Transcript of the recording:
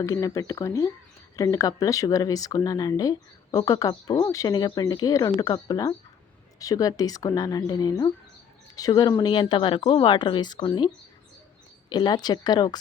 గిన్నె పెట్టుకొని 2 కప్పుల షుగర్ వేసుకున్నానండి. ఒక కప్పు శనగపిండికి 2 కప్పుల షుగర్ తీసుకున్నానండి నేను. షుగర్ మునిగేంత వరకు వాటర్ వేసుకుని ఇలా చక్కెర.